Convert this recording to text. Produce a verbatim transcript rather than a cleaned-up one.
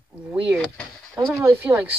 Weird. Doesn't really feel like